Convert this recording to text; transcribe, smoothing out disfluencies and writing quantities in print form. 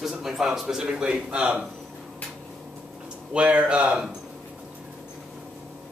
Let me find out specifically where.